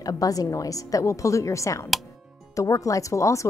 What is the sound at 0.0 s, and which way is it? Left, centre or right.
Speech, left.